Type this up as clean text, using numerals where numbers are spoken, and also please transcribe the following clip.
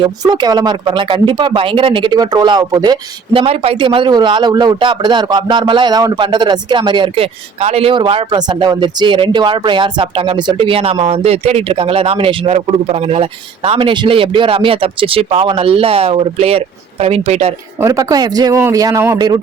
எவ்வளோ கேவலமா இருக்கு பாருங்களேன். கண்டிப்பா பயங்கர நெகட்டிவா ட்ரோல் ஆக போகுது. இந்த மாதிரி பைத்தியம் மாதிரி ஒரு ஆளை உள்ள விட்டா அப்படிதான் இருக்கும். அப்நார்மலா ஏதாவது ஒன்று பண்றது ரசிக்கிற மாதிரியா இருக்கு. காலையிலேயே ஒரு வாழைப்பழம் சண்டை வந்துருச்சு. 2 வாழைப்பழம் யார் சாப்பிட்டாங்க அப்படின்னு சொல்லிட்டு வியானாமா வந்து தேடிட்டு இருக்காங்கல்ல. நாமினேஷன் வேற கொடுக்க போறாங்கனால நாமினேஷன்ல எப்படியோ ரம்யா தப்பிச்சிருச்சு. பாவம், நல்ல ஒரு பிளேயர் பிரவீன் போயிட்டார். ஒரு பக்கம் எஃப்ஜேவும் வியானாவும் அப்படியே ரூட்.